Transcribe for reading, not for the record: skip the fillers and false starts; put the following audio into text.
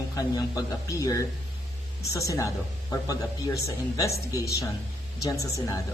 Kanyang pag-appear sa Senado or pag-appear sa investigation dyan sa Senado.